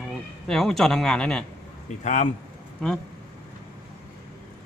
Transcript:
แต่ว่าวงจรทำงานแล้วเนี่ย ไม่ท นะ